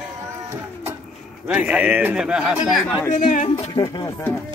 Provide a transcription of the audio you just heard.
Vem, sai de vai arrastar a imagem.